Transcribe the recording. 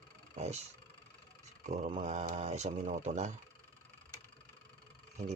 Guys, siguro mga isang minuto na. Hindi.